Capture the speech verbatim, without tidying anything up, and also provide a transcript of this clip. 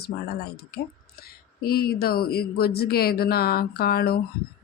ಮಾಡಲ್ಲ ಇದಕ್ಕೆ. ಈ ಇದು ಈ ಗೊಜ್ಜಿಗೆ ಇದನ್ನು ಕಾಳು.